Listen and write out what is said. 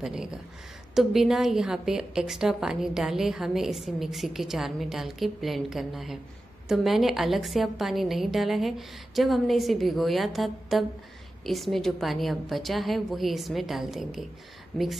बनेगा। तो बिना यहाँ पे एक्स्ट्रा पानी डाले हमें इसे मिक्सी के जार में डाल के ब्लेंड करना है। तो मैंने अलग से अब पानी नहीं डाला है। जब हमने इसे भिगोया था तब इसमें जो पानी अब बचा है वही इसमें डाल देंगे। मिक्सी।